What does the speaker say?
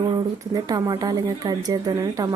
ఉడుకుతుంది. టమాటాలు ఇంకా కట్ చేద్దానని.